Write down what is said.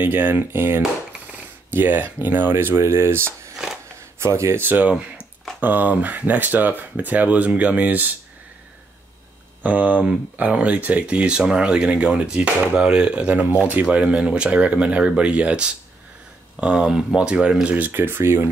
Again, and yeah, you know, it is what it is. Fuck it. So, next up, metabolism gummies. I don't really take these, so I'm not really going to go into detail about it. And then a multivitamin, which I recommend everybody gets. Multivitamins are just good for you in